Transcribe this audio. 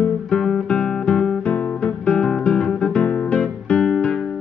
(no speech)